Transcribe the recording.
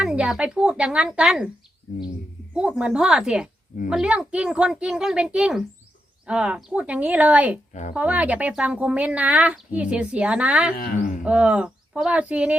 อย่าไปพูดอย่างนั้นกัน อืม พูดเหมือนพ่อสิ อื มันเรื่องจริงคนจริงก็เป็นจริง เออ พูดอย่างนี้เลย ครับ เพราะว่าอย่าไปฟังคอมเมนต์นะที่เสียๆนะ อืม เออ เพราะว่าซีนี่